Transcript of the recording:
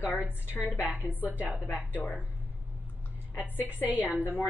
Guards turned back and slipped out the back door. At 6 a.m. the morning.